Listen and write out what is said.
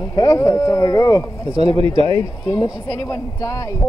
Perfect, there we go. Has anybody died doing this? Has anyone died?